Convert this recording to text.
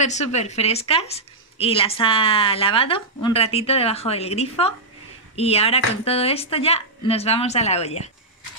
Súper frescas y las ha lavado un ratito debajo del grifo y ahora con todo esto ya nos vamos a la olla.